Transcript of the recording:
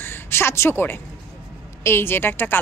700 করে। এই যে এটা একটা।